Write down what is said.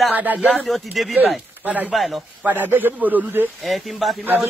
Láti ó ti dé bí báyìí, ojú báyìí lọ. Padà gbé ṣe bíbodò olúdé. Ẹ tí n bá fi mẹ́wàá.